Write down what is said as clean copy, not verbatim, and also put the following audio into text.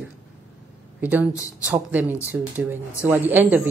You don't talk them into doing it. So at the end of it,